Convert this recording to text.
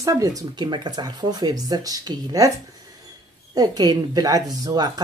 صابلي نتوما كما كتعرفوا فيه بزاف التشكيلات، كاين بالعاد الزواقه.